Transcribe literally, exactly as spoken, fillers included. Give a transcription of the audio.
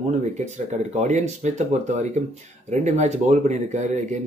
மூணு wickets record இருக்கு. ஆடியன் ஸ்மித்தை பொறுத்த வரைக்கும் ரெண்டு மேட்ச் பவுல் பண்ணியிருக்காரு. அகேன்.